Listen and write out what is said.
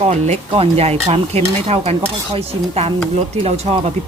ก้อนเล็กก้อนใหญ่ความเค็มไม่เท่ากันก็ค่อยๆชิมตามรสที่เราชอบอะพี่